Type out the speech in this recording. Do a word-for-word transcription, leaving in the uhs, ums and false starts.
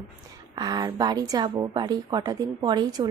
আর বাড়ি যাব, বাড়ি কটা দিন পরেই চলে।